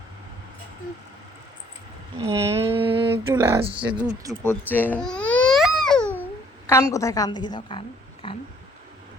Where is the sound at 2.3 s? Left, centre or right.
Right.